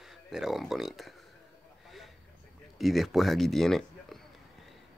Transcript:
De la bombonita. Y después aquí tiene.